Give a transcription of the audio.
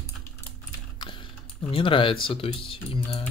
Мне нравится, то есть именно.